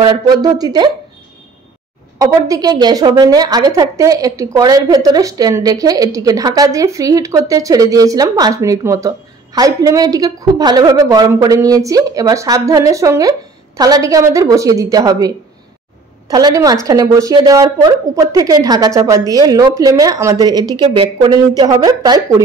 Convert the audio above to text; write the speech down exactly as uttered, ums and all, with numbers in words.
করার পদ্ধতিতে। অপরদিকে গ্যাস ওভেনে আগে থাকতে একটি কড়াইয়ের ভেতরে স্ট্যান্ড রেখে এটিকে ঢাকা দিয়ে ফ্রি হিট করতে ছেড়ে দিয়েছিলাম পাঁচ মিনিট মতো। হাই ফ্লেমে এটিকে খুব ভালোভাবে গরম করে নিয়েছি। এবার সাবধানের সঙ্গে থালাটিকে আমাদের বসিয়ে দিতে হবে। থালাটি মাঝখানে বসিয়ে দেওয়ার পর উপর থেকে ঢাকা চাপা দিয়ে লো ফ্লেমে আমাদের এটিকে বেক করে নিতে হবে প্রায় কুড়ি।